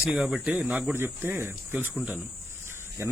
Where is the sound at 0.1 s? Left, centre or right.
Centre.